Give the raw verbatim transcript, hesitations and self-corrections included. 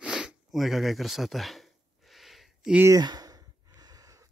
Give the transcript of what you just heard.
Ой, какая красота. И